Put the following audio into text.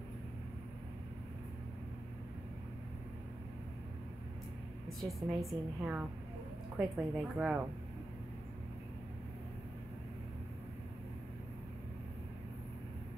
It's just amazing how quickly they grow.